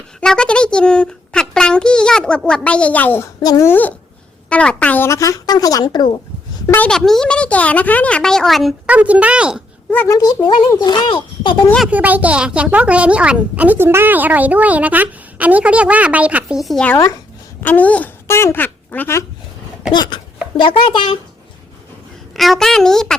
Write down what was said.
เราก็จะได้กินผักปลังที่ยอดอวบๆใบใหญ่ ๆ อย่างนี้ ตลอดไปนะคะ ต้องขยันปลูก ใบแบบนี้ไม่ได้แก่นะคะ เนี่ยใบอ่อนต้มกินได้ลวกน้ำพริกหรือว่านึ่งกินได้ แต่ตัวเนี้ยคือใบแก่แข็งโป๊กเลยอันนี้อ่อน อันนี้กินได้อร่อยด้วยนะคะ อันนี้เขาเรียกว่าใบผักสีเขียว อันนี้ก้านผักนะคะ เนี่ย เดี๋ยวก็จะ เอาก้านนี้ปัก